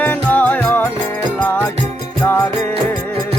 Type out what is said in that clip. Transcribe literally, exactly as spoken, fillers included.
নয়নে লাগে তারে।